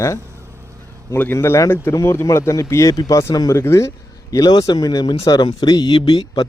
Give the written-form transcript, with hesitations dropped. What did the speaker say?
உங்களுக்கு இந்த லேண்டுக்கு திருமூர்த்தி மலை தண்ணி பிஏபி பாசனம் இருக்குது. இலவச மின்சாரம் ஃப்ரீ இபி. 10.